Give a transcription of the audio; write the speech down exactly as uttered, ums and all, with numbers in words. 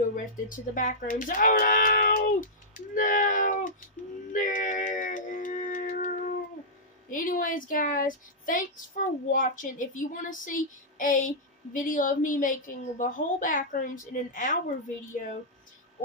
Rifted to the back rooms. Oh no! No! No! Anyways, guys, thanks for watching. If you want to see a video of me making the whole backrooms in an hour video,